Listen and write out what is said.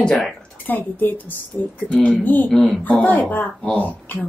んじゃないかと。二人でデートしていくときに、例えば、今日。